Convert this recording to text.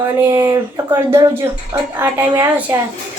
અને નકર દરરોજ આ ટાઈમે આવે છે.